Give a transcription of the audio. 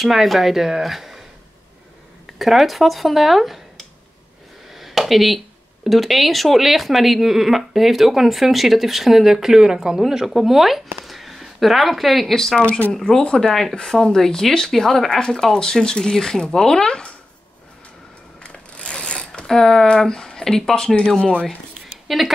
Mij bij de Kruidvat vandaan. En die doet één soort licht, maar die heeft ook een functie dat hij verschillende kleuren kan doen. Dat is ook wel mooi. De ramenkleding is trouwens een rolgordijn van de Jysk. Die hadden we eigenlijk al sinds we hier gingen wonen. En die past nu heel mooi in de